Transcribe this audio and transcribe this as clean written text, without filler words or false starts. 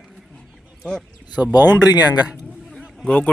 So பவுண்ட்ரிங்க அங்கே கோகுல்.